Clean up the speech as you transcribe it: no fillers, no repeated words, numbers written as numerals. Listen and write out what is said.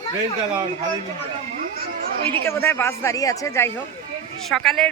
ওইদিকে বোধহয় বাস দাঁড়িয়ে আছে। যাই হোক, সকালের।